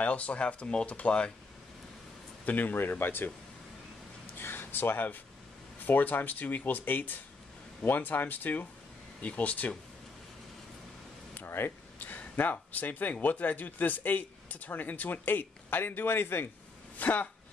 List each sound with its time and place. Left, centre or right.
0.0 s speech: left
2.4 s speech: left
4.4 s speech: left
11.3 s a sound: left
12.4 s speech: left
16.9 s speech: left